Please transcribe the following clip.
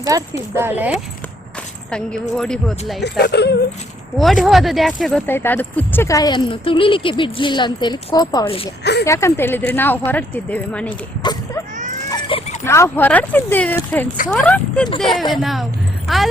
ನಗಾಡ್ತಿದ್ದಾಳೆ ತಂಗಿ. ಓಡಿ ಹೋದ್ಲಾಯ್ತಾ? ಓಡಿ ಹೋದದ್ದು ಯಾಕೆ ಗೊತ್ತಾಯ್ತಾ? ಅದು ಪುಚ್ಚೆಕಾಯಿಯನ್ನು ತುಳಿಲಿಕ್ಕೆ ಬಿಡ್ಲಿಲ್ಲ ಅಂತೇಳಿ ಕೋಪ ಅವಳಿಗೆ. ಯಾಕಂತ ಹೇಳಿದ್ರೆ ನಾವು ಹೊರಡ್ತಿದ್ದೇವೆ ಮನೆಗೆ, ನಾವು ಹೊರಡ್ತಿದ್ದೇವೆ ಫ್ರೆಂಡ್ಸ್, ಹೊರಡ್ತಿದ್ದೇವೆ ನಾವು.